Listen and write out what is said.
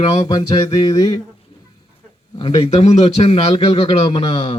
గ్రామ పంచాయతీ ఇది. అంటే ఇంతకుముందు వచ్చాను నాలుకలకు అక్కడ మన.